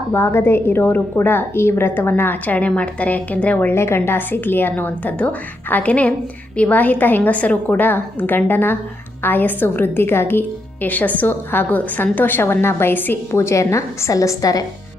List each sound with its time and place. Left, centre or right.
0.1 s a woman's voice: left
2.6 s a woman's voice: left
3.7 s a woman's voice: left
13.3 s a woman's voice: left